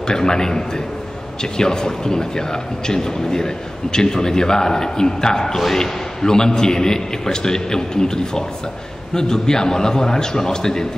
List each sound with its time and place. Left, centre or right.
0.0 s a man's voice: left